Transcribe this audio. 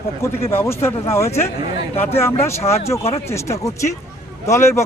পক্ষ থেকে ব্যবস্থাটা নেওয়া হয়েছে, তাতে আমরা সাহায্য করার চেষ্টা করছি দলের।